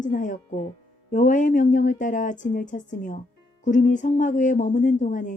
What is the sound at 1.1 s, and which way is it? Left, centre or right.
Speech, left.